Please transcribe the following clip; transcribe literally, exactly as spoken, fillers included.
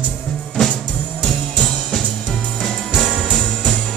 (no speech)